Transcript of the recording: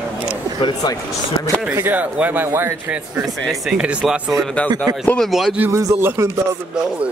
But it's like super spaced out. I'm trying to figure out why my wire transfer is missing. I just lost $11,000. Well then why'd you lose $11,000?